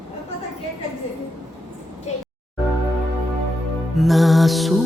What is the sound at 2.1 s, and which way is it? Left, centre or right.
Music, centre.